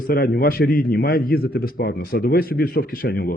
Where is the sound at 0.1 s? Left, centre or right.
Left.